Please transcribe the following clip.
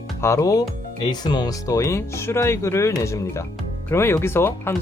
바로 에이스 몬스터인 슈라이그를 내줍니다. 그러면 여기서 한